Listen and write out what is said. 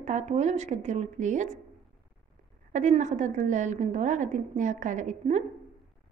قطعه طويلة باش كديروا البليات. غادي ناخذ هاد القندوره غادي نتنيها هكا على اثنان.